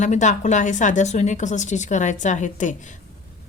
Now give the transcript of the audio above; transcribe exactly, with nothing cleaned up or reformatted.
मी दाखवलं आहे साध्या सुईने कसं स्टिच करायचं आहे ते.